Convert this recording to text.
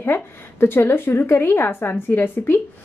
है। तो चलो शुरू करें ये आसान सी रेसिपी।